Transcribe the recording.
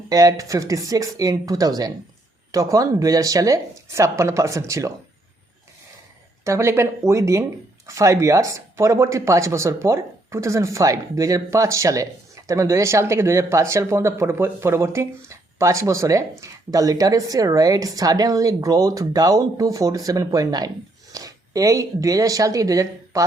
At 56 in 2000, তখন 2000 সালে 56% ছিল। তারপর লিখবেন, উইদিন 5 ইয়ার্স, পরবর্তী 5 বছর পর, 2005, 2005 সালে, তার মানে 2000 সাল থেকে 2005 সাল পর্যন্ত পরবর্তী 5 বছরে the literacy rate suddenly growth down to 47.9। এই 2000 সাল থেকে 2005।